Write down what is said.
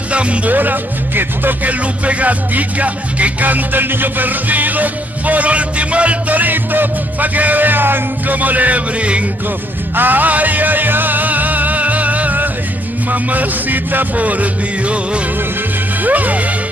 Tambora, que toque Lupe Gatica, que cante el niño perdido, por último el torito, pa' que vean cómo le brinco. Ay, ay, ay, mamacita por Dios.